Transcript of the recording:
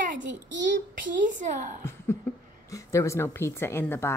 To eat pizza. There was no pizza in the box.